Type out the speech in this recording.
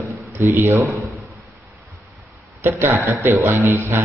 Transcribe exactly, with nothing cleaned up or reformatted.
Thứ yếu. Tất cả các tiểu oai nghi khác.